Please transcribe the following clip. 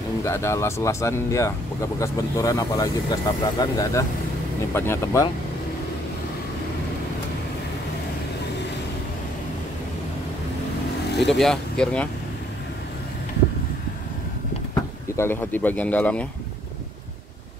Ini nggak ada las-lasan dia, bekas-bekas benturan apalagi bekas tabrakan nggak ada. Ini bannya tebal. Hidup ya kirnya. Kita lihat di bagian dalamnya.